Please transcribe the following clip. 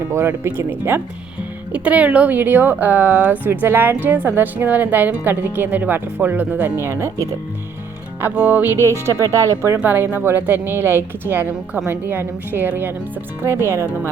ബോറടിപ്പിക്കുന്നില്ല. ഇത്രയേ ഉള്ളൂ video. Switzerland സന്ദർശിക്കുന്നവരെന്തായാലും കണ്ടിരിക്കുന്ന ഒരു വാട്ടർഫോളിലൊന്ന് തന്നെയാണ് ഇത്. അപ്പോൾ വീഡിയോ ഇഷ്ടപ്പെട്ടാൽ എപ്പോഴും പറയുന്ന പോലെ തന്നെ ലൈക്ക് ചെയ്യാനും കമൻറ്റ് ചെയ്യാനും ഷെയർ ചെയ്യാനും സബ്സ്ക്രൈബ് ചെയ്യാനും ഒന്നും.